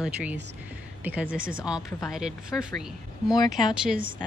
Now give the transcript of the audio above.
Toiletries, because this is all provided for free. More couches.